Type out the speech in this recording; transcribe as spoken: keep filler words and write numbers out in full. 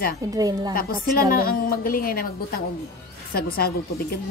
I-drain lang. Tapos sila na ang magalingay na magbutang og sagol-sagol tubig.